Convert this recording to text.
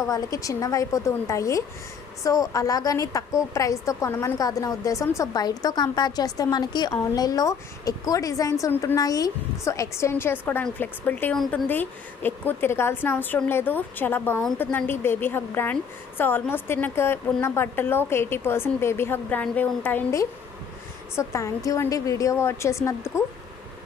వాళ్ళకి చిన్నవి అయిపోతూ ఉంటాయి. సో అలాగని తక్కువ ప్రైస్తో కొనమని కాదు నా ఉద్దేశం. సో బయటతో కంపేర్ చేస్తే మనకి ఆన్లైన్లో ఎక్కువ డిజైన్స్ ఉంటున్నాయి. సో ఎక్స్చేంజ్ చేసుకోవడానికి ఫ్లెక్సిబిలిటీ ఉంటుంది, ఎక్కువ తిరగాల్సిన అవసరం లేదు. చాలా బాగుంటుందండి baby hug brand. So almost తిన్నక ఉన్న బట్టల్లో ఒక 80% బేబీ హగ్ బ్రాండ్వే ఉంటాయండి. So thank you అండి వీడియో వాచ్ చేసినందుకు.